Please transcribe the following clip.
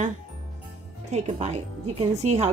Take a bite. You can see how